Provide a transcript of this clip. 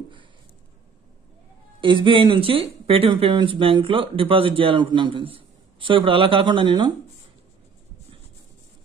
SBI నుంచి Paytm payments బ్యాంక్లో deposit చేయాలనుకుంటున్నాను ఫ్రెండ్స్. సో ఇప్పుడు అలా కాకుండా నేను